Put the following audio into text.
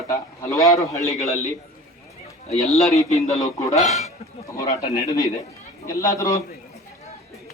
ಹಲವಾರು ಹಳ್ಳಿಗಳಲ್ಲಿ ಎಲ್ಲ ರೀತಿಯಿಂದಲೂ ಕೂಡ ಹೋರಾಟ ನಡೆದಿದೆ. ಎಲ್ಲಾದರೂ.